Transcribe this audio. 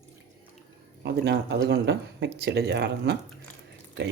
അതുകൊണ്ട് മിക്സിയുടെ ജാറൊന്ന്.